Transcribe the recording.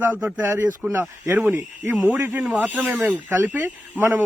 తయారు చేసుకున్న ఎరువుని, ఈ మూడింటిని మాత్రమే మేము కలిపి మనము.